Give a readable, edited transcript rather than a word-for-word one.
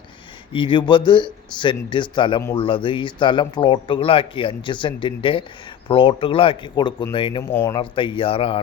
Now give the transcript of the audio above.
20 cent സ്ഥലമുള്ളത്. ഈ സ്ഥലം പ്ലോട്ടുകളാക്കി 5 സെൻറ്റിന്റെ പ്ലോട്ടുകളാക്കി കൊടുക്കുന്നതിനും owner തയ്യാറാണ്.